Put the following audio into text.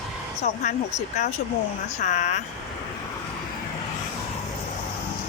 2,069 ชั่วโมงนะคะ